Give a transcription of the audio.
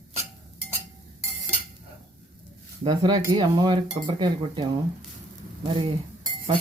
దసరాకి అమ్మవారికి కొబ్బరికాయలు కొట్టాము. మరి.